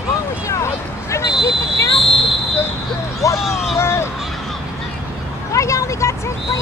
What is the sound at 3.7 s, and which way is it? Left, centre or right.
Vehicle, left.